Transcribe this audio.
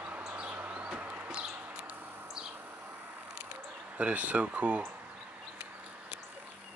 That is so cool.